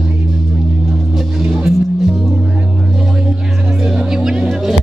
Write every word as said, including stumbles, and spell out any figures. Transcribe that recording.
You wouldn't have.